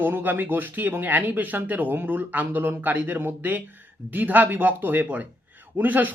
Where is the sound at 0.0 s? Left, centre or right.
Right.